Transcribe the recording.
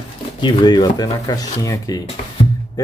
Que veio até na caixinha aqui.